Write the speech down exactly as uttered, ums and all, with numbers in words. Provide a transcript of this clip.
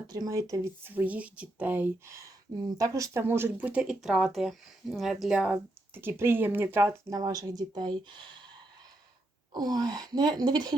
Отримаєте від своїх дітей. Також це можуть бути і трати для такі приємні трати на ваших дітей. Ой, не, не відхиляйтеся.